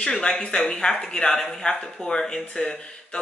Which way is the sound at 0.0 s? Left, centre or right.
Left.